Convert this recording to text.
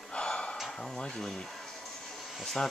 I don't like it when you... It's not.